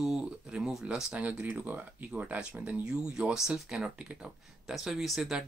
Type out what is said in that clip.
Remove lust, anger, greed, ego, attachment, then you yourself cannot take it out. That's why we say that.